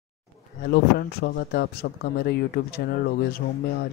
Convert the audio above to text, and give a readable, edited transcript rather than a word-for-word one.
Hello friend, स्वागत है आप सबका मेरे YouTube channel डॉगीज home में। आज।